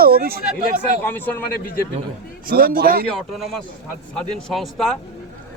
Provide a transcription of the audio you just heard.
Election commission মানে BJP নয়, autonomous স্বাধীন সংস্থা।